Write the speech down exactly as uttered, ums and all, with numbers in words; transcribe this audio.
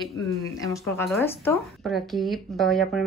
Mm, hemos colgado esto, porque aquí voy a poner